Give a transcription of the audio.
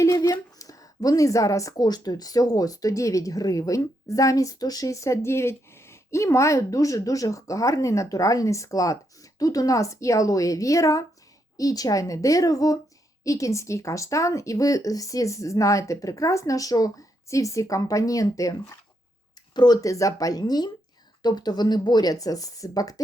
Гелеві. Вони зараз коштують всього 109 гривень замість 169 і мають дуже-дуже гарний натуральний склад. Тут у нас і алоє вера, і чайне дерево, і кінський каштан. І ви всі знаєте прекрасно, що ці всі компоненти протизапальні, тобто вони борються з бактеріями.